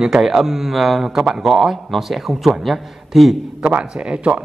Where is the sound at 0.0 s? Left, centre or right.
Centre.